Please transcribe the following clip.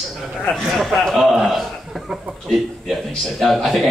Yeah, thanks. I think I